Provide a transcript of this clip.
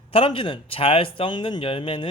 다람쥐는 잘 썩는 열매는